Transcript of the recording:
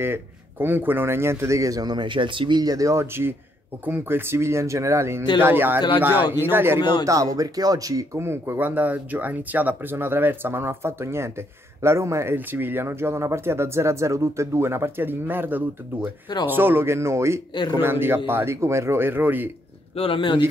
Comunque non è niente di che secondo me, cioè il Siviglia di oggi o comunque il Siviglia in generale in Italia arriva ottavo, perché oggi comunque quando ha iniziato ha preso una traversa ma non ha fatto niente. La Roma e il Siviglia hanno giocato una partita da 0-0 tutte e due, una partita di merda tutte e due. Però solo che noi, come handicappati, come errori loro almeno.